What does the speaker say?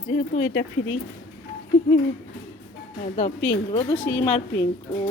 যেহেতু এটা ফ্রি। হ্যাঁ দাও পিঙ্ক, রোদসী ইমার পিঙ্ক। ও।